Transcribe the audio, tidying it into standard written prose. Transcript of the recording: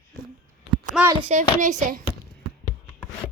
Maalesef neyse.